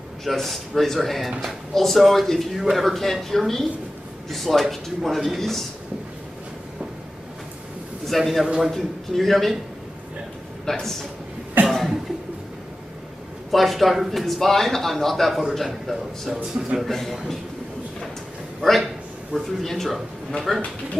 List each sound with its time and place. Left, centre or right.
0.2 s speech: centre
8.1 s speech: centre
10.6 s a man's voice: centre
11.6 s cough: right
13.5 s speech: centre
18.6 s speech: centre